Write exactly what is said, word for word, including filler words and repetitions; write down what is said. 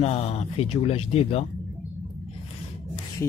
في جولة جديدة في.